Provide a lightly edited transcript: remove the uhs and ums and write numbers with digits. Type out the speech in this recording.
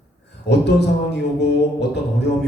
어떤 상황이 오고 어떤 어려움이